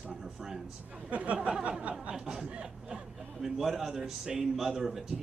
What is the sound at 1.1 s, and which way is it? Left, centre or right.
Speech, right.